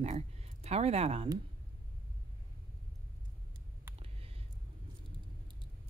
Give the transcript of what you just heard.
There. Power that on.